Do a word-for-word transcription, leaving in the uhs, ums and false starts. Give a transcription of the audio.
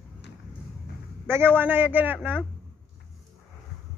Beg you one of you get up now.